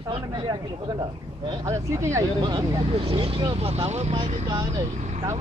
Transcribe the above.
ടൗണിലെ മേലെ ആക്കി കണ്ടോ? അത് സീറ്റിംഗ് ആയി. തവ വാങ്ങിയിട്ട്.